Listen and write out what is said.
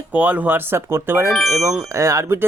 Call WhatsApp করতে পারেন এবং আরবিট্রেজ।